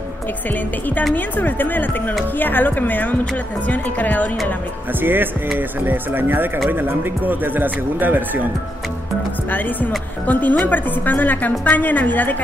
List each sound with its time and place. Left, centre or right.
1.1 s speech: left
5.0 s speech: right
9.5 s speech: left